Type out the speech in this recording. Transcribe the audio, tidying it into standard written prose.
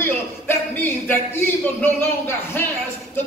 That means that evil no longer has the